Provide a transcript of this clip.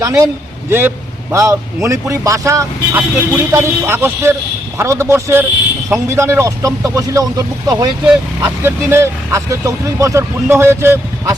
জানেন যে মণিপুরী ভাষা আজকে 20 তারিখ আগস্টের ভারতবর্ষের সংবিধানের অষ্টম তপশিলে অন্তর্ভুক্ত হয়েছে। আজকের দিনে আজকে 34 বছর পূর্ণ হয়েছে।